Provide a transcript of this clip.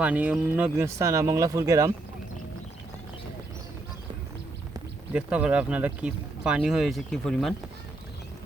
পানি নবীগঞ্জ থানা মংলাপুর গ্রাম। দেখতে পারেন আপনারা কি পানি হয়েছে, কি পরিমাণ।